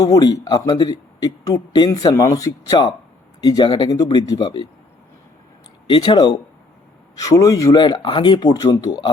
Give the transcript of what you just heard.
সর্বোপরি আপনাদের একটু টেনশন, মানসিক চাপ এই জায়গাটা কিন্তু বৃদ্ধি পাবে। এছাড়াও 16ই জুলাইয়ের আগে পর্যন্ত।